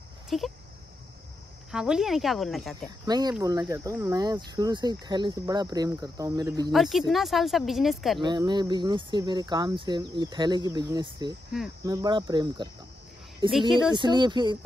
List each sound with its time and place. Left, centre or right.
0.3 s speech: centre
1.7 s speech: centre
3.1 s speech: centre
6.7 s speech: centre
8.2 s speech: centre
13.5 s speech: centre
13.9 s speech: centre